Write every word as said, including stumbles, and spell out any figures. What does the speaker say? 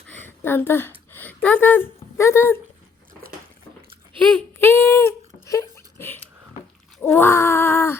Tante, tante, tante. Hi, hi, hi. Wah.